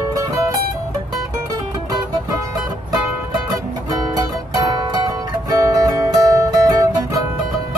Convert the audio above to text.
(no speech)